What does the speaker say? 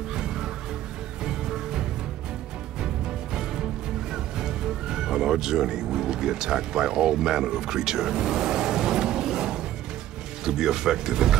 On our journey, we will be attacked by all manner of creature. To be effective in